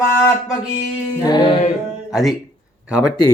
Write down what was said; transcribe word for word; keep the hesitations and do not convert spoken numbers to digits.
పరమాత్మకి. అది కాబట్టి.